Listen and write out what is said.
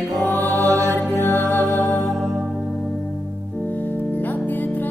La pietra.